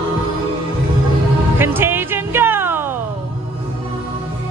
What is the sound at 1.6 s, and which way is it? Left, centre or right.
Music, centre.